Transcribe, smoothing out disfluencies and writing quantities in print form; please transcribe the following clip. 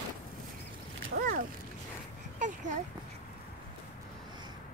Whoa. That's close.